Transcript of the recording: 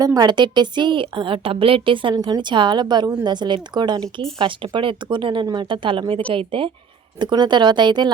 మడతెట్టేసి టబ్బులు ఎట్టేసాను, కానీ చాలా బరువు ఉంది అసలు ఎత్తుకోవడానికి. కష్టపడి ఎత్తుకున్నాను అనమాట తల మీదకి అయితే. ఎత్తుకున్న తర్వాత అయితే.